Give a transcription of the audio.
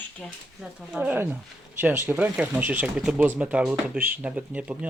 Ciężkie, ile to waży? No. Ciężkie w rękach nosisz, jakby to było z metalu, to byś nawet nie podniosł.